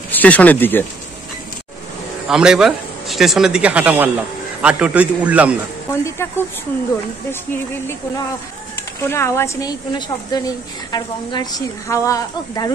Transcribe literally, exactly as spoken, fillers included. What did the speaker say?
স্টেশনের দিকে। আমরা এবার স্টেশনের দিকে হাঁটা মারলাম, আর টোটোয় উঠলাম না। মন্দিরটা খুব সুন্দর, বেশ নিরিবিলি, কোনো কোনো আওয়াজ নেই, কোনো শব্দ নেই, আর গঙ্গার হাওয়া, ও দারুণ।